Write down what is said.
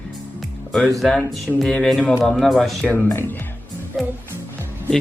O yüzden şimdi benim odamla başlayalım bence. Evet.